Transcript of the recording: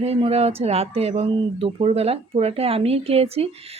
মোড়া হচ্ছে রাতে এবং দুপুরবেলা পুরোটাই আমিই খেয়েছি।